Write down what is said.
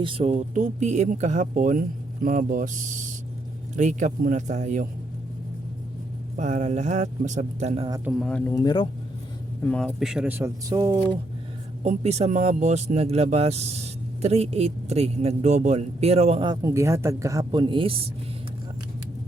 So 2 PM kahapon, mga boss, recap muna tayo para lahat masabtan ang atong mga numero ng mga official results. So umpisa, mga boss, naglabas 383, nagdouble. Pero ang akong gihatag kahapon is